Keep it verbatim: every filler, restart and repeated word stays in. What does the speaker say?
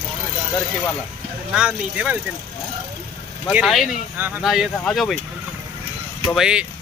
दरखी वाला। ना नहीं थे भाई उस दिन। बस आए नहीं। हाँ, हाँ। ना ये था, आ जाओ भाई। तो भाई।